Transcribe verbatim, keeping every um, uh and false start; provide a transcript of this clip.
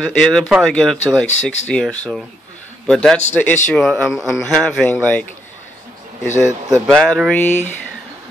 It'll probably get up to like sixty or so. But that's the issue I'm, I'm having. Like, is it the battery?